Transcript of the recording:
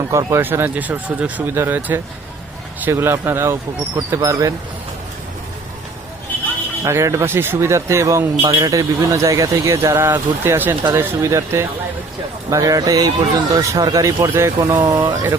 কর্পোরেশনের যেসব সুযোগ সুবিধা রয়েছে সেগুলো আপনারা উপভোগ করতে পারবেন। বাগেরহাটবাসীর সুবিধার্থে এবং বাগেরহাটের বিভিন্ন জায়গা থেকে যারা ঘুরতে আসেন তাদের সুবিধার্থে বাগেরহাটে এই পর্যন্ত সরকারি পর্যায়ে কোনো এরকম।